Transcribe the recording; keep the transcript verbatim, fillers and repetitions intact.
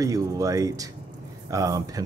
Light um,